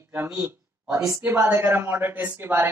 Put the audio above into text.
कमी। और इसके बाद अगर हम ऑर्डर टेस्ट के बारे